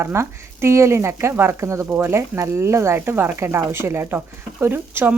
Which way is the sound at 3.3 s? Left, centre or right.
Right.